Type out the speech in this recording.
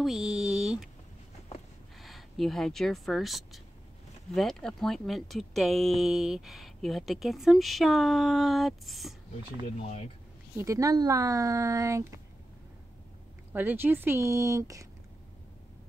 Louie, you had your first vet appointment today. You had to get some shots. Which he didn't like. He did not like. What did you think?